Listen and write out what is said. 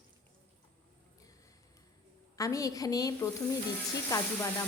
আমি এখানে প্রথমে দিচ্ছি কাজু বাদাম।